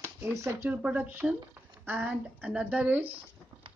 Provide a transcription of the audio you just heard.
Asexual reproduction and another is